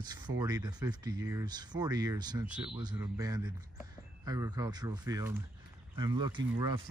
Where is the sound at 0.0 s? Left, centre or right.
Centre.